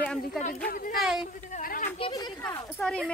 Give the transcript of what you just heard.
अंबिका दीदी, हाय। सॉरी।